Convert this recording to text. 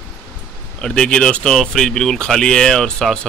और देखिए दोस्तों, फ्रिज बिल्कुल खाली है और साफ।